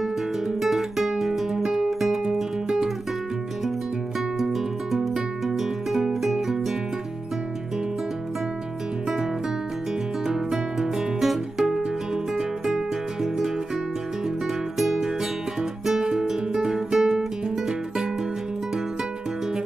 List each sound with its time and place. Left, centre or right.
0.6 s guitar: centre
1.9 s music: centre
4.4 s music: centre
10.2 s music: centre
14.8 s music: centre
15.8 s guitar: centre